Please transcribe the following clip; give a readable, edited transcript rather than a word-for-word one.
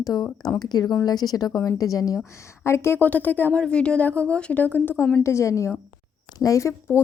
তো আমাকে কীরকম লাগছে সেটাও কমেন্টে জানিও। আর কে কোথা থেকে আমার ভিডিও দেখো গো সেটাও কিন্তু কমেন্টে জানিও। লাইফে।